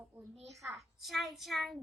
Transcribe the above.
อบอุ่นดีค่ะ ใช่ใช่